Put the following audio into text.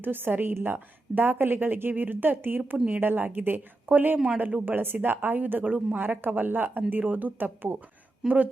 ಸರಿಯಿಲ್ಲ. ದಾಖಲೆಗಳಿಗೆ ವಿರುದ್ಧ ತೀರ್ಪು ನೀಡಲಾಗಿದೆ. ಕೊಲೆ ಮಾಡಲು ಬಳಸಿದ ಆಯುಧಗಳು ಮಾರಕವಲ್ಲ ಅಂದಿರೋದು ತಪ್ಪು. ಮೃತ.